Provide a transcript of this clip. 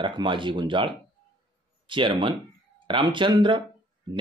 Rakhmaji Gunjal, chairman Ramchandra.